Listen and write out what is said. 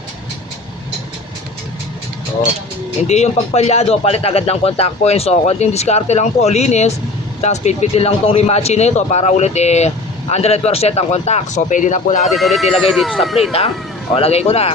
So, hindi yung pagpalyado, palit agad ng contact point. So, konting diskarte lang po, linis. Tapos pitpitin lang tong rematching na ito para ulit eh 100% ang contact. So, pwede na po natin ulit ilagay dito sa plate, ha. O, lagay ko na.